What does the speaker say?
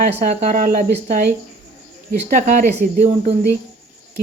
సహకారాలు లభిస్తాయి. ఇష్టకార్య సిద్ధి ఉంటుంది.